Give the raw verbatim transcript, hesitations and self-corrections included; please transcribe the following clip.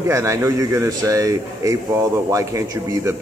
Again, I know you're gonna say, hey, Father, why can't you be the